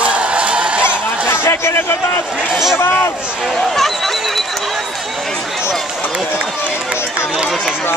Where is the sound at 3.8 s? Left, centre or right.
Centre.